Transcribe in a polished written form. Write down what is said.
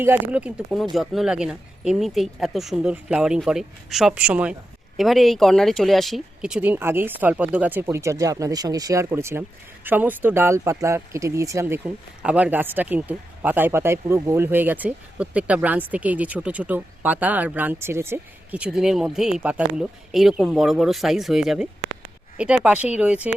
এই গাছগুলো কিন্তু কোনো যত্ন লাগে না, এমনিতেই এত সুন্দর ফ্লাওয়ারিং করে সব সময়। এবারে এই কর্নারে চলে আসি। কিছুদিন আগেই স্থলপদ্ম গাছের পরিচর্যা আপনাদের সঙ্গে শেয়ার করেছিলাম। সমস্ত ডাল পাতলা কেটে দিয়েছিলাম। দেখুন আবার গাছটা কিন্তু পাতায় পাতায় পুরো গোল হয়ে গেছে। প্রত্যেকটা ব্রাঞ্চ থেকে এই যে ছোট ছোট পাতা আর ব্রাঞ্চ ছেড়েছে। কিছুদিনের মধ্যে এই পাতাগুলো এইরকম বড় বড় সাইজ হয়ে যাবে। এটার পাশেই রয়েছে।